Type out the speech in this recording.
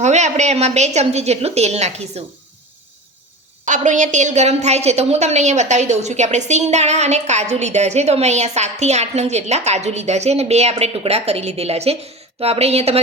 હવે આપણે એમાં 2 ચમચી જેટલું તેલ નાખીશું. આપણું અહીંયા તેલ ગરમ થાય છે તો હું તમને અહીંયા બતાવી દઉં છું કે આપણે સિંગદાણા અને કાજુ લીધા છે. તો મેં અહીંયા 7થી 8 નંગ જેટલા કાજુ લીધા છે અને 2 આપણે ટુકડા કરી લીધેલા છે. તો આપણે અહીંયા તમારે